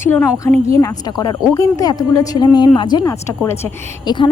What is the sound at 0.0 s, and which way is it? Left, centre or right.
Speech, centre.